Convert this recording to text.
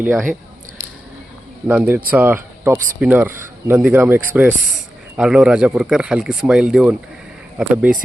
आहे. नांदेडचा top spinner Nandigram express Arnav Rajapurkar हलकी smile देऊन आता बेसिक.